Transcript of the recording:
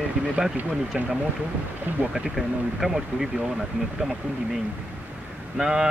Limebaki kuwa ni changamoto kubwa katika eneo hili. Kama tulivyoona, tumekuta makundi mengi na